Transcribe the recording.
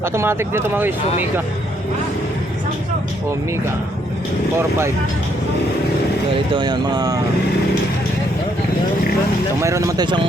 Automatic dito mga guys, Omega. Omega 45. So ito yan mga. So mayroon naman tayo siyang